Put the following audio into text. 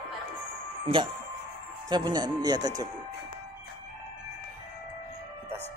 Enggak. Saya punya, lihat aja, Bu. Kita.